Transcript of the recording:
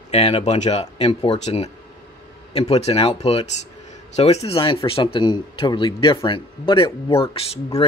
and a bunch of imports and inputs and outputs. So it's designed for something totally different, but it works great.